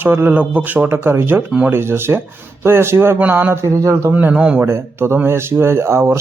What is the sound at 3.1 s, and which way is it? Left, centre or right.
Speech, right.